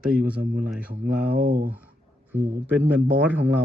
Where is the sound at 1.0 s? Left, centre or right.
Right.